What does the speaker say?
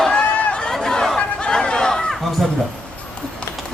감사합니다.